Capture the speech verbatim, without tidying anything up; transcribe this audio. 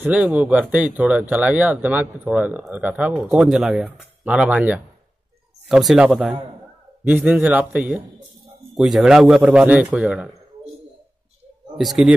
नहीं, वो घर ही थोड़ा चला गया, दिमाग पे थोड़ा हल्का था वो। कौन चला गया? हमारा भांजा। कब से लापता है? बीस दिन से लापता ही है। कोई झगड़ा हुआ परिवार में? नहीं, कोई झगड़ा नहीं। इसके लिए।